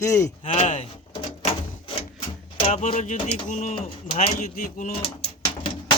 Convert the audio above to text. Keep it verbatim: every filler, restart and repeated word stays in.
কি? হ্যাঁ, তারপরে যদি কোনো ভাই যদি কোনো।